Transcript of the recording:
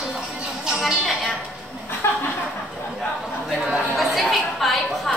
ทำงานที่ไหนอะ Pacific Pipe ค่ะ